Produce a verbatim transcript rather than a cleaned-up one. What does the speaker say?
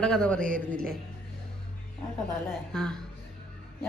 കഥ പറയായിരുന്നില്ലേ? ആ കഥ അല്ലേ? ആ.